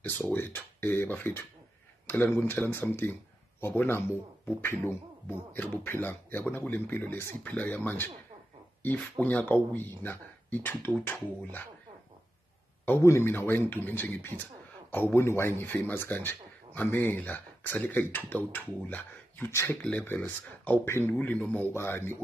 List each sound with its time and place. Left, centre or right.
0.3 s speech: left
9.2 s speech: left
12.8 s speech: left
20.8 s speech: left